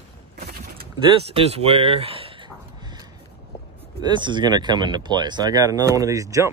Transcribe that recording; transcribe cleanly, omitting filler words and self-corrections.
This is where this is gonna come into play. So I got another one of these jump